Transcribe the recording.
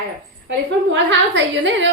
અરે પણ મોલ સારો થઈ ગયો ને.